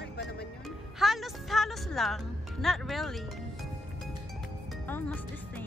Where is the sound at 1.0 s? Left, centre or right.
Centre.